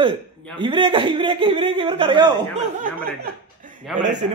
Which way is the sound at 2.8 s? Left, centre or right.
Right.